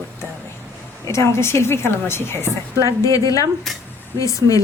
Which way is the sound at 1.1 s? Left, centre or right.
Left.